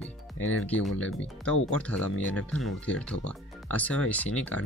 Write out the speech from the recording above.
ენერგიულები და უყვართ ადამიანებთან ურთიერთობა. ასევე ისინი კარგი.